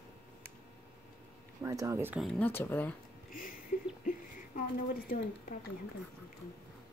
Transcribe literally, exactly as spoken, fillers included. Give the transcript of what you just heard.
My dog is going nuts over there. I don't know what he's doing. Probably humping something.